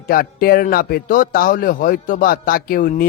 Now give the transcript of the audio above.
টের না পেত তাহলে হয়তোবা তাকেও নিয়ে।